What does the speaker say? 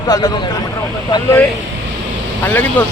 चालतं 2 किलोमीटर चाललोय आणि लगेच.